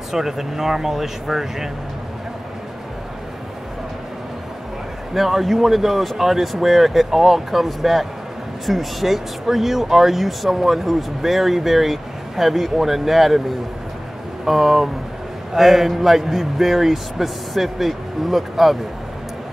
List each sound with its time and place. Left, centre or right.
0.1 s speech: centre
5.1 s speech: centre
14.4 s speech: centre